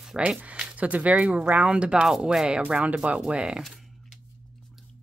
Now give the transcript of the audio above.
Right? So it's a very roundabout way, a roundabout way.